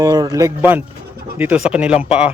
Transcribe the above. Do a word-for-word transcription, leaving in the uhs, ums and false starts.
Or leg band dito sa kanilang paa.